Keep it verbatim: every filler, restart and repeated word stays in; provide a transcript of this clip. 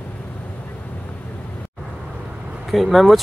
Okay, ma'am, what's